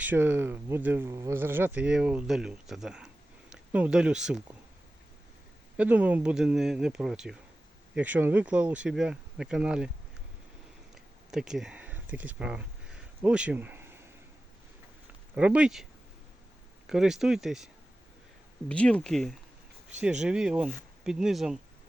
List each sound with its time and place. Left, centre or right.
0.0 s speech: centre
5.7 s speech: centre
10.9 s a sound: centre
15.4 s speech: centre
18.7 s speech: centre